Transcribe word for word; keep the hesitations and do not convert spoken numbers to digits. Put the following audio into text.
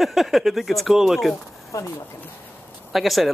I think it's cool looking. Funny looking. Like I said, it